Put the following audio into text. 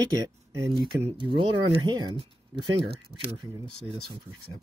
Take it and you roll it around your hand, your finger, whichever finger, let's say this one for example.